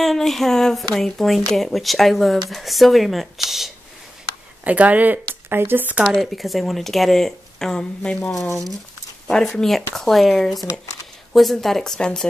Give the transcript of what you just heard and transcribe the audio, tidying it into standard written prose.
And I have my blanket, which I love so very much. I just got it because I wanted to get it. My mom bought it for me at Claire's, and it wasn't that expensive.